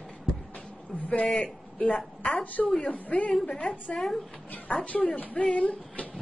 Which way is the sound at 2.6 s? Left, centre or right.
Centre.